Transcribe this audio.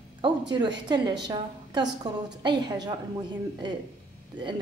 او ديروا حتى العشاء كاسكروت اي حاجة، المهم.